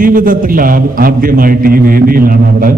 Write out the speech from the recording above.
ജീവിതത്തിൽ ആദ്യമായിട്ട് ഈ വേദിയിലാണ് അവിടെ.